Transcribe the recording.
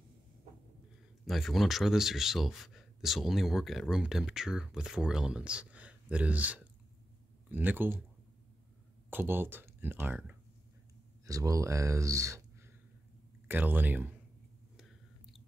Now if you want to try this yourself, this will only work at room temperature with 4 elements. That is nickel, cobalt, and iron, as well as gadolinium.